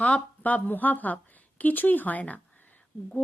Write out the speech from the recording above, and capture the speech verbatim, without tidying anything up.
ভাব বা মহাভাব কিছুই হয় না।